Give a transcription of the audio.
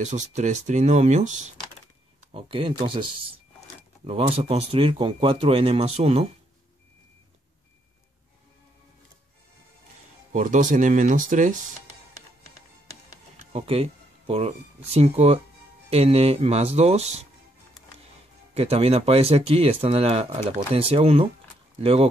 Esos tres trinomios. Ok, entonces lo vamos a construir con 4n más 1 por 2n menos 3, ok, por 5n más 2, que también aparece aquí y están a la potencia 1. Luego